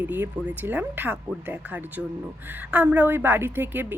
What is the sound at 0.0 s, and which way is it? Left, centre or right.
Speech, right.